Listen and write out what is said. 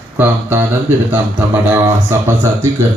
ความตายนั้นเป็นไปตามธรรมดา สรรพสัตว์ที่เกิด